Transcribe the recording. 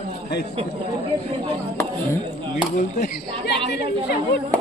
मी बोलतोय.